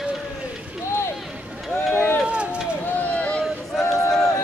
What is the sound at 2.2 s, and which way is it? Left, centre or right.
Run, right.